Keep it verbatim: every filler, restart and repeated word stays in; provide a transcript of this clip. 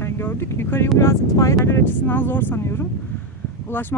Gördük. Yukarıya biraz itfaiyeler açısından zor sanıyorum. Ulaşmak.